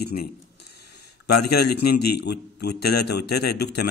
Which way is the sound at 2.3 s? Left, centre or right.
Left.